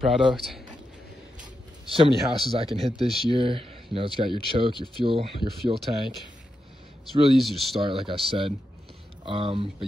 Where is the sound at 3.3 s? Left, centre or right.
Right.